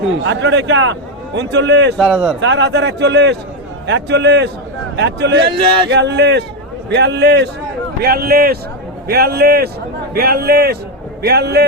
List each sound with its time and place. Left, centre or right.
0.3 s speech: right
2.0 s speech: centre
2.4 s speech: right